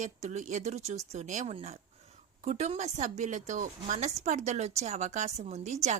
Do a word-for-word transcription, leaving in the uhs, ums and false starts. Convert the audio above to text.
అభ్యర్థులు ఎదురు చూస్తూనే ఉన్నారు. కుటుంబ సభ్యులతో మనస్పర్ధలు వచ్చే అవకాశం ఉంది. జాగ్రత్త.